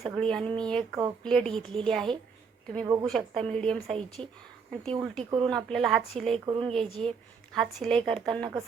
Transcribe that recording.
सगळी. आणि मी एक प्लेट घेतलेली आहे, तुम्ही बघू शकता मीडियम साईजची. आणि ती उलटी करून आपल्याला हात शिलाई करून घ्यायची आहे. हात शिलाई करताना कसं